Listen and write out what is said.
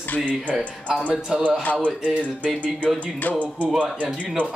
League her. I'ma tell her how it is, baby girl, you know who I am. You know.